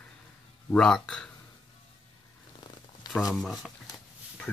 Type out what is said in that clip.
Rock from.